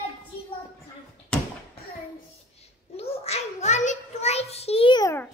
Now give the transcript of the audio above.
Godzilla punch. No, I want it right here.